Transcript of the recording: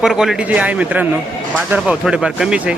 Super क्वालिटीची आहे मित्रांनो. बाजारभाव थोडेफार कमीच आहे.